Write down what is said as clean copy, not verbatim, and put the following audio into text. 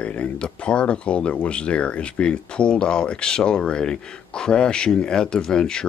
The particle that was there is being pulled out, accelerating, crashing at the